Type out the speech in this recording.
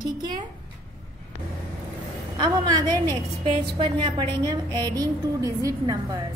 ठीक है, अब हम आ गए नेक्स्ट पेज पर। यहाँ पढ़ेंगे हम adding 2 digit numbers.